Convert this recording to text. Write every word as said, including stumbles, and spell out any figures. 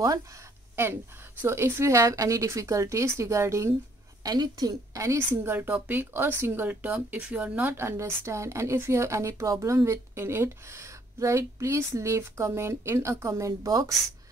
On n. So if you have any difficulties regarding anything, any single topic or single term, if you are not understand and if you have any problem with in it, right, please leave comment in a comment box.